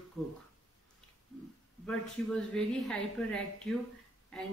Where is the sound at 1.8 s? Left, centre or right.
Centre.